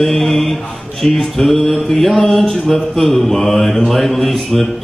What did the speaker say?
She's took the yellow and she's left the white and lightly slipped.